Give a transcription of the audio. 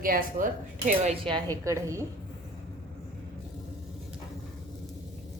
गॅसवर ठेवायची आहे कढई.